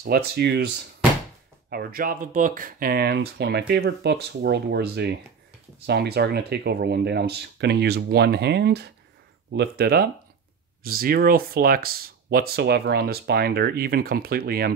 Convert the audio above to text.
So let's use our Java book and one of my favorite books, World War Z. Zombies are going to take over one day, and I'm just going to use one hand, lift it up, zero flex whatsoever on this binder, even completely empty.